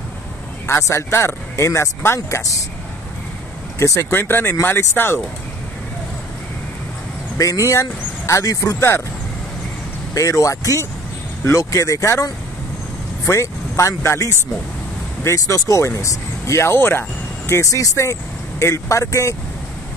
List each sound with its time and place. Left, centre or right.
0.7 s speech: left
3.8 s speech: left
4.1 s speech: left
7.3 s speech: left
10.1 s speech: left